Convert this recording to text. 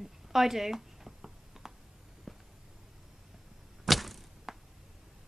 I do.